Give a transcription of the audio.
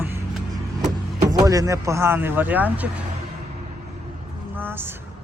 Доволі непоганий варіантик у нас.